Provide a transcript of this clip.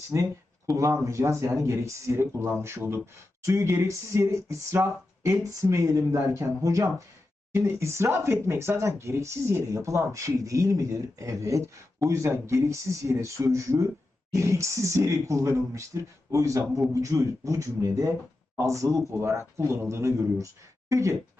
Kullanmayacağız. Yani gereksiz yere kullanmış olduk. Suyu gereksiz yere israf etmeyelim derken hocam şimdi israf etmek zaten gereksiz yere yapılan bir şey değil midir? Evet. O yüzden gereksiz yere sözcüğü gereksiz yere kullanılmıştır. O yüzden bu cümlede fazlalık olarak kullanıldığını görüyoruz. Peki.